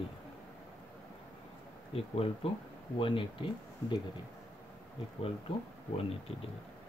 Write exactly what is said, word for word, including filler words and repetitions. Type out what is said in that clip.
Equal to one eighty degree, equal to one eighty degree.